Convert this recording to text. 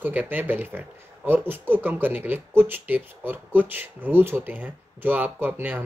कहते हैं belly fat. और उसको कम करने के लिए कुछ टिप्स और कुछ रूल्स होते हैं जो आपको अपने।